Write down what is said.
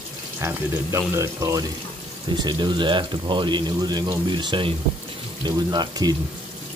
After the donut party. They said there was an after party and it wasn't gonna be the same. They was not kidding.